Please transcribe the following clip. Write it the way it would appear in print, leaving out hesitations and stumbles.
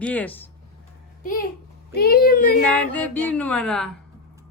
Bir. Bir. Bir. Bir nerede? Bir numara.